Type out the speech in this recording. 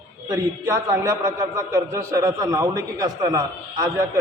तर इतक्या चांगल्या प्रकारचा कर्जत शहराचा नावलौकिक असताना आज या.